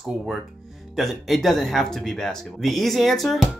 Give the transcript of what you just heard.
Schoolwork. It doesn't have to be basketball. The easy answer?